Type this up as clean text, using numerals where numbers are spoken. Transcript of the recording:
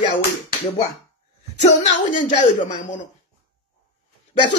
A woyɛ meboa till now wonyɛ ngyae odwaman mo no bɛso.